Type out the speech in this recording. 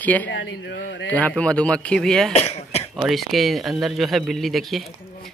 देखिए तो यहाँ पे मधुमक्खी भी है और इसके अंदर जो है बिल्ली देखिए।